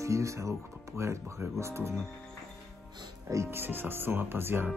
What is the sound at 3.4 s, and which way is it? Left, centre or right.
Speech, right.